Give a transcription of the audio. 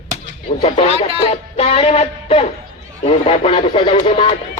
उंच पळण्याचा प्रयत्न आणि मात्र एक धाव पण अतिशय धावचे मात.